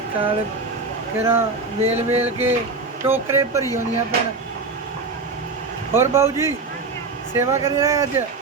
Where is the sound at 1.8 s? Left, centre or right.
Right.